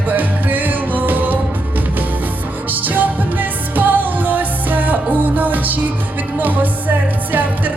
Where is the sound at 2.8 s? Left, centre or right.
Right.